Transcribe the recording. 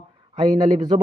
আইন আলিফ জবর।